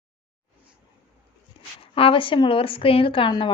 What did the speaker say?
ആവശ്യമുള്ളവർ സ്ക്രീനിൽ കാണുന്ന.